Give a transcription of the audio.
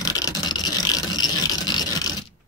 (no speech)